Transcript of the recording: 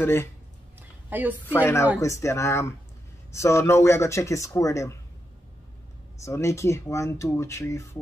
To the final question. So now we are going to check his score them. So Nikki, 1, 2, 3, 4.